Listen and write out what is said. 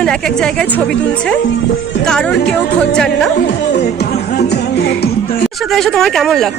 এক এক জায়গায় ছবি তুলছে, কারোর কেউ খোঁজ জানে না। সাথে এসে তোমার কেমন লাগছে?